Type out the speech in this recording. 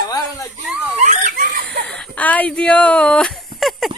Ay, Dios.